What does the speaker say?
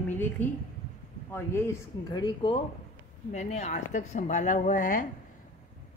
मिली थी और ये इस घड़ी को मैंने आज तक संभाला हुआ है।